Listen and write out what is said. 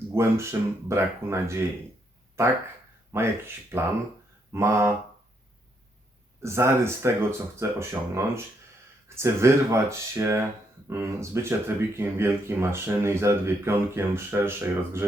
Głębszym braku nadziei. Tak, ma jakiś plan, ma zarys tego, co chce osiągnąć, chce wyrwać się z bycia trybikiem wielkiej maszyny i zaledwie pionkiem w szerszej rozgrywce.